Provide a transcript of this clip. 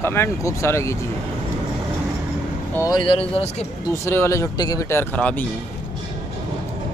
Comment खूब सारे कीजिए। और इधर उधर उसके दूसरे वाले झुट्टे के भी टायर ख़राब ही हैं।